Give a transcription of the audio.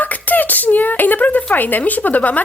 Faktycznie! Ej, naprawdę fajne, mi się podoba.